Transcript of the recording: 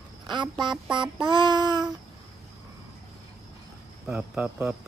Apa papa. Papa.